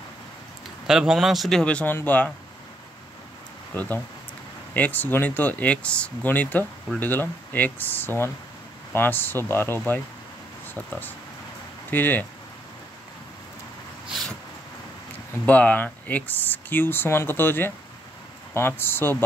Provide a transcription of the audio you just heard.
তাহলে ভগ্নাংশটি হবে সমান বা করে দাও এক্স গণিত এক্স গণিত উল্টে দিলাম এক্স সমান 512/27, ঠিক আছে? বা এক্স কিউ সমান কত হচ্ছে? 500।